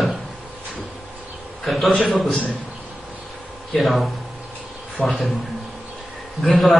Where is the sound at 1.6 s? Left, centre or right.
Centre.